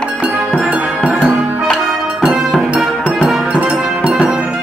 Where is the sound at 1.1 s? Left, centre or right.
Centre.